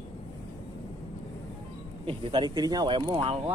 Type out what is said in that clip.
Ih, ditarik ti dinya wae moal.